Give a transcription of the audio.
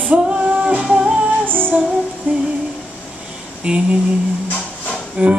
For something in.